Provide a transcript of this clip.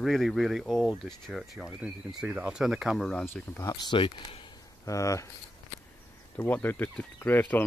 Really, really old, this churchyard. I don't know if you can see that. I'll turn the camera around so you can perhaps see the gravestone.